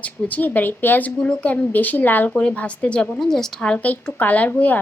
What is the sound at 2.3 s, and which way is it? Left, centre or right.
A woman's voice, centre.